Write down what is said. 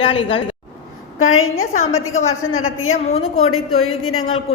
കഴിഞ്ഞ സാമ്പത്തിക വർഷം നടത്തിയ 3 കോടി തൊഴിൽ ദിനങ്ങൾ.